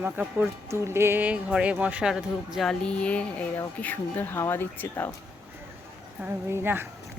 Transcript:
জামা কাপড় তুলে ঘরে মশার ধূপ জ্বালিয়ে, এই দেখো কি সুন্দর হাওয়া দিচ্ছে তাও। আমি না।